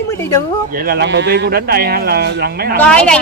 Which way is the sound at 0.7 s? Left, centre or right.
Right.